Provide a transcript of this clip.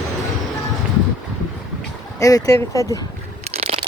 Evet, hadi.